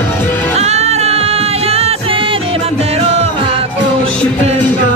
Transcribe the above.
알아야지 네 맘대로 하고 싶은.